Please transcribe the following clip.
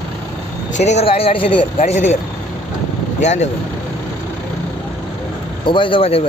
सीधी कर गाड़ी, गाड़ी सीधी कर, गाड़ी सीधी कर, ध्यान दो। उभा।